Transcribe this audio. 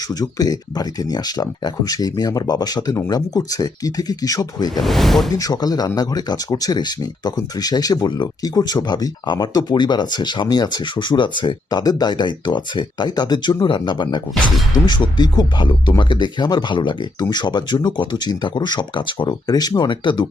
সুযোগ পেয়ে বাড়িতে নিয়ে আসলাম। এখন সেই মেয়ে আমার বাবার সাথে নোংরামো করছে। কি থেকে কি সব হয়ে গেল। পরদিন সকালে রান্নাঘরে কাজ করছে রেশমি। তখন তৃষা এসে বলল, কি করছো ভাবি? আমার তো পরিবার আছে, স্বামী আছে, শ্বশুর আছে, তাদের দায় দায়িত্ব আছে, তাই তাদের জন্য রান্না বান্না করছি। তুমি সত্যিই খুব ভালো, তোমাকে দেখে আমার ভালো লাগে। তুমি সবার জন্য কত চিন্তা করো, সব কাজ করো। রেশমি অনেকটা দুঃখ।